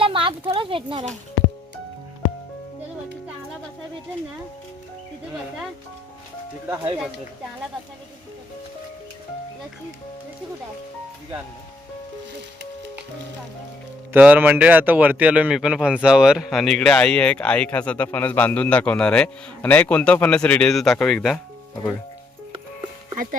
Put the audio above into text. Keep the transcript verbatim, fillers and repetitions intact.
माप थोडंच भेटणार आहे. चल वरती चांगला बसा भेटेल ना तिथे बसा. तिकडं आहे बसायला. चांगला बसा भेटेल तिथे बसा. रशी रशी कुठे आहे? तर मंडळी, आता वरती आलोय मी पण फणसावर आणि इकडे आई आहे. आई खास आता फणस बांधून दाखवणार आहे. आणि आई, कोणता फणस रेडी आहे तो दाखव एकदा. हा बघा. आता.